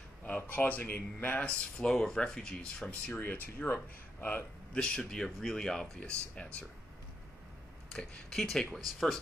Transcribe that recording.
causing a mass flow of refugees from Syria to Europe, this should be a really obvious answer. Okay, key takeaways. First,